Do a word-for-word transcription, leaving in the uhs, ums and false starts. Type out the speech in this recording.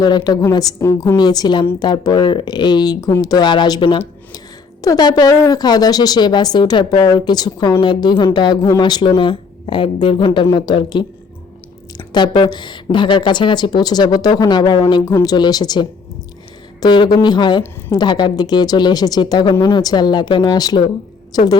একটা ঘুমা ঘুমিয়েছিলাম, তারপর এই ঘুম তো আর আসবে না। তো তারপর খাওয়া দাওয়া শেষে বাসে ওঠার পর কিছুক্ষণ এক দুই ঘন্টা ঘুম আসলো না, এক দেড় ঘন্টার মতো আর কি। তারপর ঢাকার কাছাকাছি পৌঁছে যাব, তখন আবার অনেক ঘুম চলে এসেছে। তো এরকমই হয়, ঢাকার দিকে চলে এসেছি তখন মনে হচ্ছে আল্লাহ কেন আসলো, চলতে।